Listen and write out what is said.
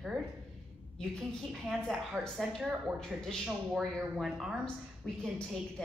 You can keep hands at heart center or traditional warrior one arms. We can take them.